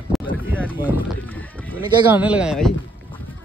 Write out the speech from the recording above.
तूने क्या गाने लगाए भाई?